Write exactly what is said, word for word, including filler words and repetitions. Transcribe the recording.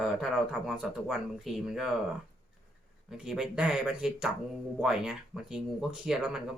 ถ้าเราทำความสะอาดทุกวันบางทีมันก็ บางทีไปได้บางทีจับงูบ่อยไงบางทีงูก็เครียดแล้วมันก็